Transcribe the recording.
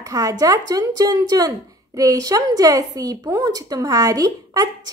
खाजा चुन चुन चुन, रेशम जैसी पूंछ तुम्हारी, अच्छी।